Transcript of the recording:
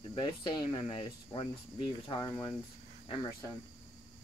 They're both same almost. One's Vivatar and one's Emerson.